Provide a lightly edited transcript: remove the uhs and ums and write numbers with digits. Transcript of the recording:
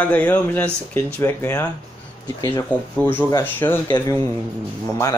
Ganhamos, né? Se que a gente tiver que ganhar. De quem já comprou o jogo achando que ia vir uma maravilha.